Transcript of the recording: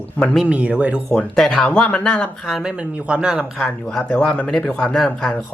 มันไม่มีเลยเว้ยทุกคน แต่ถามว่ามันน่ารำคาญไหมมันมีความน่ารำคาญอยู่ครับ แต่ว่ามันไม่ได้เป็นความน่ารำคาญข